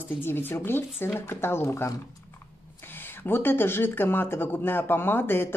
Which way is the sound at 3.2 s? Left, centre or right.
Left.